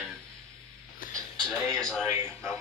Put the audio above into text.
Today is a moment.